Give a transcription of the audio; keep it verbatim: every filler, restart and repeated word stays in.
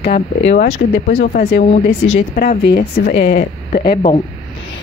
Eu acho que depois eu vou fazer um desse jeito pra ver se é, é bom.